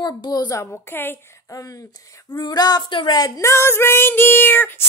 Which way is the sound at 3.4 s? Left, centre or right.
Left.